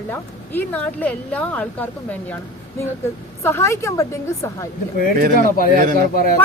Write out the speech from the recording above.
ഈ നാട്ടിലെ എല്ലാ ആൾക്കാർക്കും വേണ്ടിയാണ്. നിങ്ങൾക്ക് സഹായിക്കാൻ പറ്റുമെങ്കിൽ സഹായിക്കാം. പേടിച്ചിട്ടാണോ പഴയ ആൾക്കാർ പറയാ?